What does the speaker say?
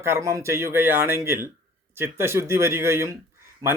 കർമ്മം ചെയ്യുകയാണെങ്കിൽ ചിത്തശുദ്ധി വരികയും.